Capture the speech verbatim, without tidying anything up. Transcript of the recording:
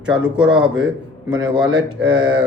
চালু করা হবে, মানে ওয়ালেট।